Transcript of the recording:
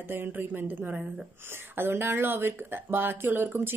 Treatment എന്ന് പറയുന്നത്. അതുകൊണ്ടാണല്ലോ അവർക്ക് ബാക്കിയുള്ളവർക്കും.